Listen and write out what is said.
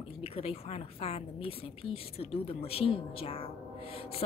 Is because they trying to find the missing piece to do the machine job. So.